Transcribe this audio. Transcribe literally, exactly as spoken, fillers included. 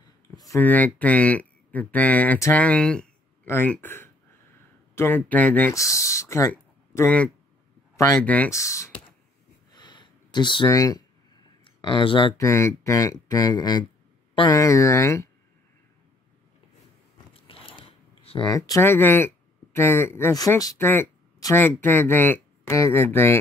For the the time, like, don't get it, don't buy this. This thing, as I can get get get buy. So try to get the first thing, try to get get.